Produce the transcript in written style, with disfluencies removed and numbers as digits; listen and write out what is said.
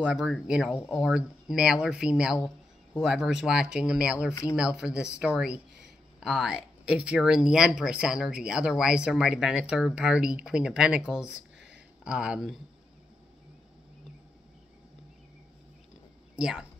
Whoever, you know, or male or female, whoever's watching, a male or female for this story, if you're in the Empress energy. Otherwise, there might have been a third party, Queen of Pentacles. Yeah.